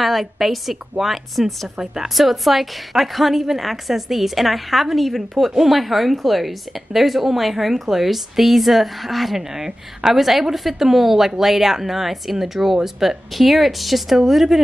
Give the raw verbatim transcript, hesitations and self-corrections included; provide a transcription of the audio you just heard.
Like basic whites and stuff like that. So it's like I can't even access these, and I haven't even put all my home clothes. Those are all my home clothes. These are, I don't know. I was able to fit them all like laid out nice in the drawers, but here it's just a little bit